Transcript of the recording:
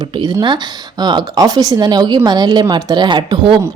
ಇದನ್ನು ಆಫೀಸಿಂದನೇ ಹೋಗಿ ಮನೆಯಲ್ಲೇ ಮಾಡ್ತಾರೆ, ಅಟ್ ಹೋಮ್.